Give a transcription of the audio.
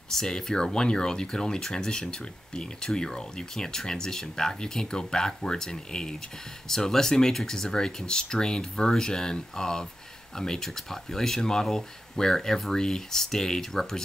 Say if you're a 1-year-old, you can only transition to it being a 2-year-old. You can't transition back. You can't go backwards in age. So Leslie matrix is a very constrained version of a matrix population model where every stage represents